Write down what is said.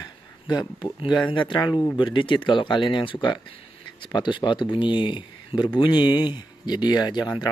Nggak terlalu berdecit kalau kalian yang suka sepatu-sepatu berbunyi. Jadi ya jangan terlalu.